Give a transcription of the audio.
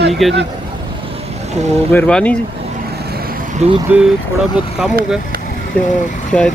ठीक है जी, तो मेहरबानी जी। दूध थोड़ा बहुत कम हो गया शायद।